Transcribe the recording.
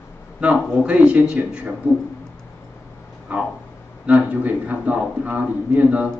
那我可以先选全部，好，那你就可以看到它里面呢。